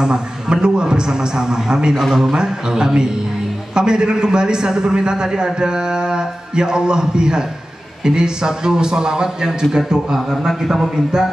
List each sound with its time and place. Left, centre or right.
0.0 s a man's voice: centre
2.0 s speech: centre
2.3 s a man's voice: centre
10.3 s speech: centre